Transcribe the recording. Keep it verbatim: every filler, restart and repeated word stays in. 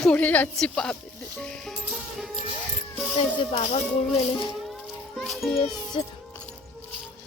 পড়ে যাচ্ছি পা বেঁধে। এই যে বাবা গরু এনে নিয়ে এসছে।